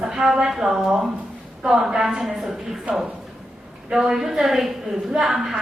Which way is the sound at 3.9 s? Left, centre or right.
Centre.